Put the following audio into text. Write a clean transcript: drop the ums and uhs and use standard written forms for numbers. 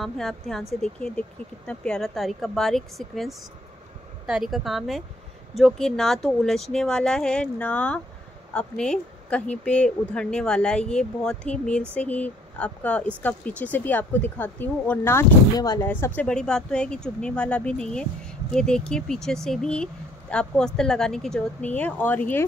है, आप ध्यान से देखिए, देखिए कितना प्यारा तारी का बारीक सीक्वेंस तारी का काम है, जो कि ना तो उलझने वाला है ना अपने कहीं पे उधड़ने वाला है। ये बहुत ही मील से ही आपका, इसका पीछे से भी आपको दिखाती हूँ, और ना चुभने वाला है। सबसे बड़ी बात तो है कि चुभने वाला भी नहीं है। ये देखिए पीछे से भी आपको अस्तर लगाने की ज़रूरत नहीं है और ये।